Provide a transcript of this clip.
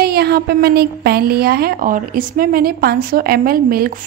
यहाँ पे मैंने एक पैन लिया है और इसमें मैंने 500 ml milk